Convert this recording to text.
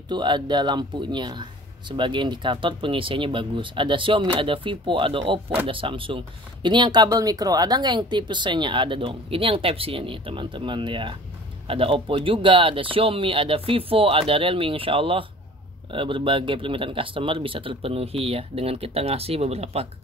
Itu ada lampunya sebagai indikator pengisiannya bagus. Ada Xiaomi, ada Vivo, ada Oppo, ada Samsung. Ini yang kabel mikro, ada nggak yang tipe C-nya? Ada dong. Ini yang Type C-nya nih teman-teman ya. Ada Oppo juga, ada Xiaomi, ada Vivo, ada Realme. Insya Allah berbagai permintaan customer bisa terpenuhi ya dengan kita ngasih beberapa.